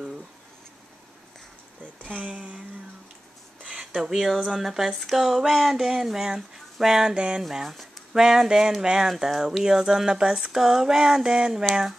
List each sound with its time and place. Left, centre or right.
2.0 s speech: right
3.8 s speech: centre
7.4 s speech: centre